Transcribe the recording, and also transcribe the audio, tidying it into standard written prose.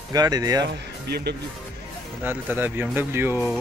ګاډی دی یار. BMW. دا دلته دا BMW.